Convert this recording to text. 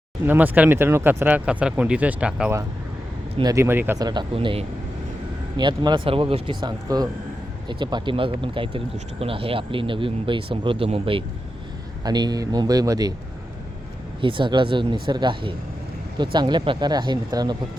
नमस्कार मित्रांनो, कचरा कचरा कोंडीतच टाकावा, नदीमध्ये कचरा टाकू नये. मी या तुम्हाला सर्व गोष्टी सांगतो, त्याच्या पाठीमागं पण काहीतरी दृष्टिकोन आहे. आपली नवी मुंबई समृद्ध मुंबई आणि मुंबईमध्ये ही सगळा जो निसर्ग आहे तो चांगल्या प्रकारे आहे मित्रांनो. फक्त.